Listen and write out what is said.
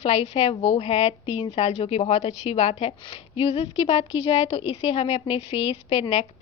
Life है वो है 3 साल, जो कि बहुत अच्छी बात है। यूजेस की बात की जाए तो इसे हमें अपने फेस पे, नेक।